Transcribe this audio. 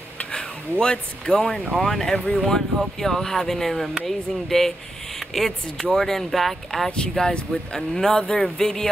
What's going on, everyone? Hope y'all having an amazing day. It's Jordan back at you guys with another video.